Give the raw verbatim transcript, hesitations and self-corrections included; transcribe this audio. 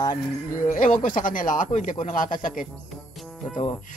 Ewan ko sa kanila, ako hindi ko nakakasakit. Totoo.